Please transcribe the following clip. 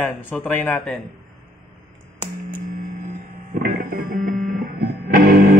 So try natin.